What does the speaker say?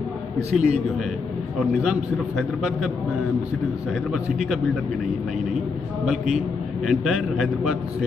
इसीलिए जो है, और निज़ाम सिर्फ हैदराबाद सिटी का बिल्डर भी नहीं, बल्कि एंटायर हैदराबाद स्टेट।